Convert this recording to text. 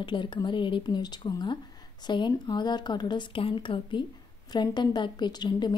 இருக்க மாதிரி ரெடி பண்ணி வச்சுக்கோங்க. செகண்ட், ஆதார் கார்டோட scan copy front and back page ரெண்டுமே.